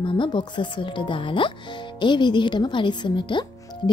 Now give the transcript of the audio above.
මම බොක්සස් වලට දාලා ඒ විදිහටම පරිස්සමට.